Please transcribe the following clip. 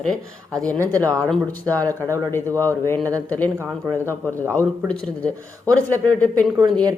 அது என்னன்னு தெரியல, அடம் பிடிச்சதா இல்லை கடவுளோட இதுவாக ஒரு வேணுதான் தெரியல. எனக்கு ஆண் குழந்தை தான் பிறந்தது. அவருக்கு பிடிச்சிருந்தது. ஒரு சில பேர் பெண் குழந்தையே.